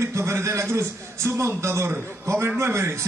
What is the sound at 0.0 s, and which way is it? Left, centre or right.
A man's voice, right.